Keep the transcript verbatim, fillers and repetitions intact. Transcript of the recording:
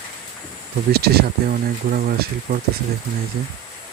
তো বৃষ্টির সাথে অনেক ঘোরা ঘোরা শিল পড়তেছে, দেখুন এই যে।